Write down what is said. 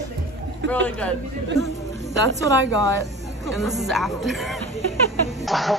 Really good. That's what I got, and this is after.